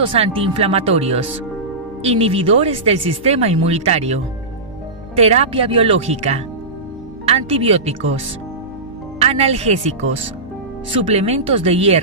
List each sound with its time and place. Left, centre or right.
0.1 s speech: centre
9.2 s speech: centre